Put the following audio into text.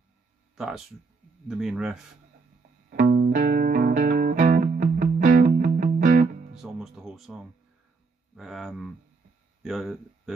That's the main riff. It's almost the whole song. The